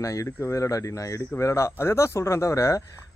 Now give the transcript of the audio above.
நான் எடுக்கவே இல்லடா, நான் எடுக்கவே இல்லடா, அதை தான் சொல்கிறேன் தவிர.